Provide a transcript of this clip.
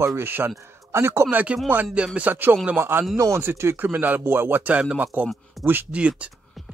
Operation. And it come like a man them, Mr. Chung them announce it to a criminal boy what time them a come, which date.